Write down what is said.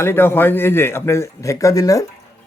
জালিটা হয় এই যে আপনি ধাক্কা দিলেন।